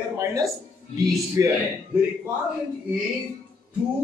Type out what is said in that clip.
Minus b square. The requirement is 2.